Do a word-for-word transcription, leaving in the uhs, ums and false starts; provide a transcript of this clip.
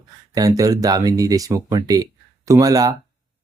त्यानंतर दामिनी देशमुख म्हणते, तुम्हाला.